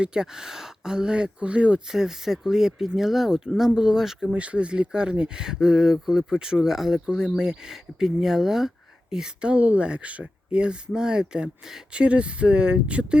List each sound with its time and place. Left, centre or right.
0.0 s speech: centre
1.9 s speech: centre
4.4 s speech: right; by 8.7 s centre
9.0 s speech: right
10.6 s speech: right